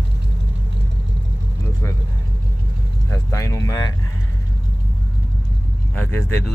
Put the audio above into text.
Looks like it has Dynomat. I guess they do